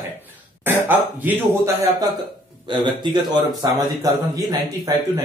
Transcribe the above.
है। अब ये जो होता है आपका व्यक्तिगत और सामाजिक कारकों, ये 95 टू